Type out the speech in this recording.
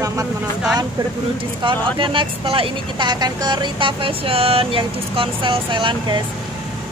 Selamat menonton, berburu diskon. Oke, next setelah ini kita akan ke Rita Fashion yang diskon sel-selan, guys.